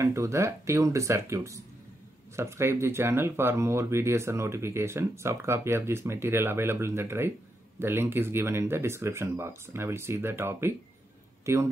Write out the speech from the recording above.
To the tuned circuits. Subscribe the channel for more videos and notification. Soft copy of this material available in the drive. The link is given in the description box. Now we'll see the topic tuned.